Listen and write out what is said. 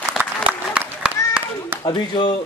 अभी जो।